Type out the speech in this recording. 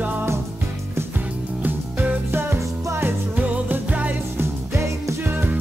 Herbs and spice, roll the dice, danger.